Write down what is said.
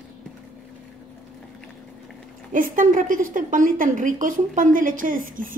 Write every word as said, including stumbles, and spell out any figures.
Es tan rápido este pan y tan rico, es un pan de leche exquisito.